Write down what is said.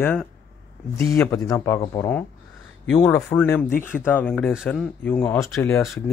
தீயை பற்றி தான் பார்க்க போகிறோம். இவங்களோட ஃபுல் நேம் தீக்ஷிதா வெங்கடேசன். இவங்க ஆஸ்திரேலியா சிட்னி.